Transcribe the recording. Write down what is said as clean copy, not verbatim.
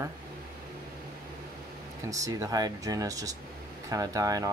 You can see the hydrogen is just kind of dying